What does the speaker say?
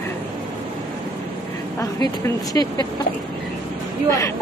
Pangit ang siya.